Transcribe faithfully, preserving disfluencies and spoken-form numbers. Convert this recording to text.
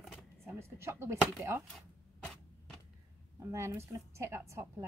So I'm just gonna chop the wispy bit off, and then I'm just gonna take that top layer.